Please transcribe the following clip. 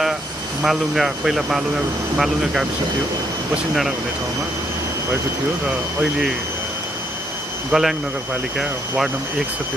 मालुङ्गा, पहिला मालुङ्गा गाविस थियो, बसिन्डाँडा भन्ने ठाउँमा भएको थियो र अहिले गल्याङ नगरपालिका वार्ड नम्बर 1 छ त्यो।